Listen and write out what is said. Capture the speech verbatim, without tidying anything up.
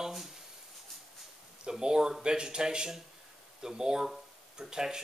The more vegetation, the more protection.